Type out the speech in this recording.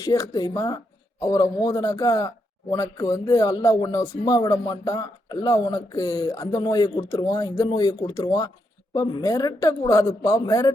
ஷேக் தெரியுமா, அவரை மோதினாக்கா உனக்கு வந்து அல்லாஹ் உன்னை சும்மா விட மாட்டான், அல்லாஹ் உனக்கு அந்த நோயை கொடுத்துருவான், இந்த நோயை கொடுத்துருவான். இப்போ மிரட்டக்கூடாதுப்பா.